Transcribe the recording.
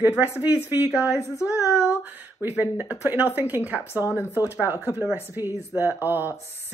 Good recipes for you guys as well. We've been putting our thinking caps on and thought about a couple of recipes that are